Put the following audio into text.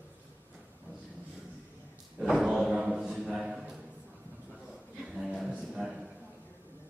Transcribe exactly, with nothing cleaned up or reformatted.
Got a hologram of Tupac. Hang out with Tupac.